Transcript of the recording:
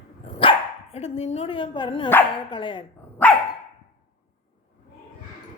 എടാ, നിന്നോട് ഞാൻ പറഞ്ഞു താഴെ കളയാൻ.